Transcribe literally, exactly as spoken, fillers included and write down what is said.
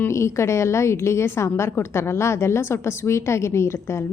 ಈ ಕಡೆ ಎಲ್ಲ ಇಡ್ಲಿಗೆ ಸಾಂಬಾರು ಕೊಡ್ತಾರಲ್ಲ, ಅದೆಲ್ಲ ಸ್ವಲ್ಪ ಸ್ವೀಟಾಗಿಯೇ ಇರುತ್ತೆ ಅಲ್ವಾ.